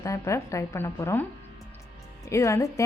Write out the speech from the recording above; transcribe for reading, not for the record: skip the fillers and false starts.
தான் இப்போ ஃப்ரை பண்ண போகிறோம். இது வந்து.